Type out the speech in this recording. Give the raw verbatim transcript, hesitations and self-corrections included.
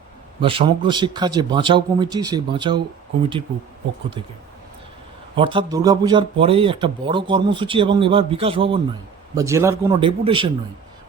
বা সমগ্র শিক্ষা যে বাঁচাও কমিটি, সেই বাঁচাও কমিটির পক্ষ থেকে। অর্থাৎ দুর্গাপূজার পরেই একটা বড় কর্মসূচি এবং এবার বিকাশ ভবন নয় বা জেলার কোনো ডেপুটেশন নয়।